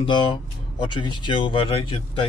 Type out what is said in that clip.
Oczywiście uważajcie tutaj.